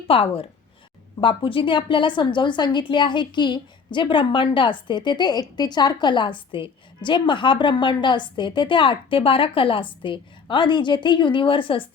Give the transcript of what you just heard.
Power. बापूजींनी आपल्याला समजावून सांगितले आहे की जे ब्रह्मांड असते तेथे 1 ते 4 कला असते, जे महाब्रह्मांड असते तेथे 8 ते 12 कला असते आणि जेथे युनिवर्स असते.